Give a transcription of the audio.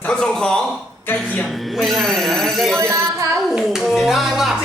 คนส่งของ ใกล้เคียง ไม่ใช่นะ หมดเวลาครับ เสียดายว่ะ